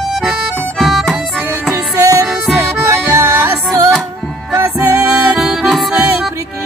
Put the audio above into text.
Cansei de ser o seu palhaço, fazer o que sempre quis.